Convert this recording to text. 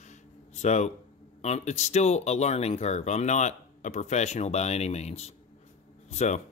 So it's still a learning curve. I'm not a professional by any means. So.